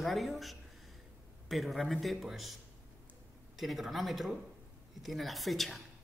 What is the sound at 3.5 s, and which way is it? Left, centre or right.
A woman's voice, centre.